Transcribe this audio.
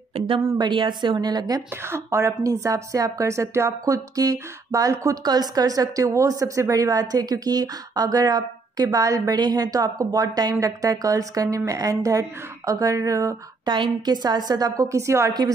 एकदम बढ़िया से होने लग गए। और अपने हिसाब से आप कर सकते हो, आप खुद की बाल खुद कर्ल्स कर सकते हो, वो सबसे बड़ी बात है, क्योंकि अगर आपके बाल बड़े हैं तो आपको बहुत टाइम लगता है कर्ल्स करने में। एंड that अगर टाइम के साथ साथ आपको किसी और की भी।